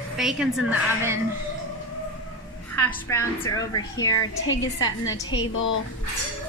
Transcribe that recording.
Bacon's in the oven. Hash browns are over here. Tig is setting the table.